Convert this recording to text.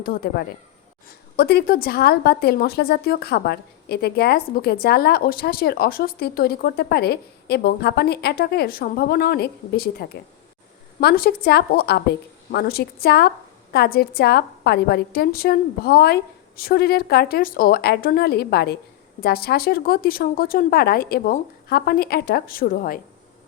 হতে পারে। অতিরিক্ত ঝাল বা তেল মশলা জাতীয় খাবার, এতে গ্যাস, বুকে জ্বালা ও শ্বাসের অস্বস্তি তৈরি করতে পারে এবং হাঁপানি অ্যাটাকের সম্ভাবনা অনেক বেশি থাকে। মানসিক চাপ ও আবেগ। মানসিক চাপ, কাজের চাপ, পারিবারিক টেনশন, ভয় শরীরের কর্টিসল ও অ্যাড্রেনালিন বাড়ে, যা শ্বাসের গতি সংকোচন বাড়ায় এবং হাঁপানি অ্যাটাক শুরু হয়।